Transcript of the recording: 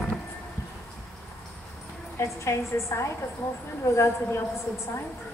Let's change the side of movement. We'll go to the opposite side.